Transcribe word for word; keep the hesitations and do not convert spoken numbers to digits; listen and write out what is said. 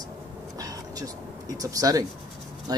Just, it's upsetting.